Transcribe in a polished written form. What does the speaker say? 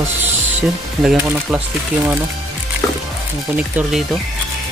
Tapos yun, lagyan ko ng plastic yung ano, yung connector dito.